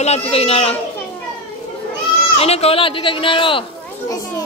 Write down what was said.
ꯂꯥꯛꯇ꯭ꯔꯤ ꯀꯩꯒꯤꯅꯣ ꯍꯥꯏꯔꯣ? ꯑꯩꯅ ꯀꯧ ꯂꯥꯛꯇ꯭ꯔꯤ ꯀꯩꯒꯤꯅꯣ ꯍꯥꯏꯔꯣ?